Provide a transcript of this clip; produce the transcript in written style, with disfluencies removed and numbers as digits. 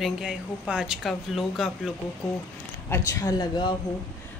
I hope आज का vlog आप लोगों को अच्छा लगा हो।